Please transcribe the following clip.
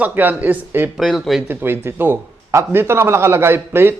Sasakyan is April 2022. At dito naman nakalagay plate.